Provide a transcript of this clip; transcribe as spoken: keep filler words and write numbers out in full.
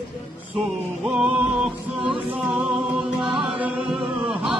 Soğuk suları.